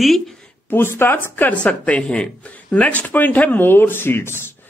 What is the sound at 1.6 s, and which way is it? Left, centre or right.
A woman's voice, left.